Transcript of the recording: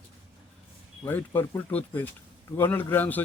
White purple toothpaste 200 grams.